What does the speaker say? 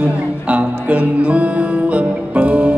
A canoa.